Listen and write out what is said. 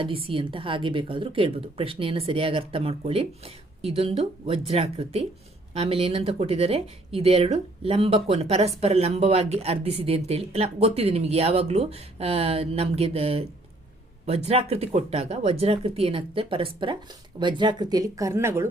ಸಾಧಿಸಿ ಅಂತ ಹಾಗೆ ಬೇಕಾದರೂ ಕೇಳ್ಬೋದು. ಪ್ರಶ್ನೆಯನ್ನು ಸರಿಯಾಗಿ ಅರ್ಥ ಮಾಡ್ಕೊಳ್ಳಿ. ಇದೊಂದು ವಜ್ರಾಕೃತಿ. ಆಮೇಲೆ ಏನಂತ ಕೊಟ್ಟಿದ್ದಾರೆ? ಇದೆರಡು ಲಂಬಕೋನ ಪರಸ್ಪರ ಲಂಬವಾಗಿ ಅರ್ಧಿಸಿದೆ ಅಂತೇಳಿ ಎಲ್ಲ ಗೊತ್ತಿದೆ ನಿಮಗೆ. ಯಾವಾಗಲೂ ನಮಗೆ ವಜ್ರಾಕೃತಿ ಕೊಟ್ಟಾಗ ವಜ್ರಾಕೃತಿ ಏನಾಗ್ತದೆ? ಪರಸ್ಪರ ವಜ್ರಾಕೃತಿಯಲ್ಲಿ ಕರ್ಣಗಳು.